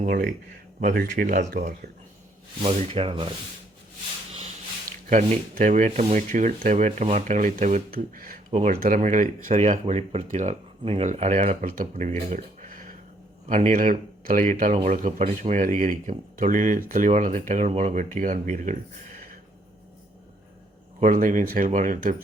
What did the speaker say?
உங்களை மகிழ்ச்சியில் ஆழ்த்துவார்கள். மகிழ்ச்சியான நாள். கன்னி, தேவையற்ற முயற்சிகள், தேவையற்ற மாற்றங்களை தவிர்த்து உங்கள் திறமைகளை சரியாக வெளிப்படுத்தினால் நீங்கள் அடையாளப்படுத்தப்படுவீர்கள். அந்நியர்கள் தலையிட்டால் உங்களுக்கு பணிசுமை அதிகரிக்கும். தொழிலில் தெளிவான திட்டங்கள் மூலம் வெற்றி காண்பீர்கள். குழந்தைகளின் செயல்பாடுகள் திருப்தி.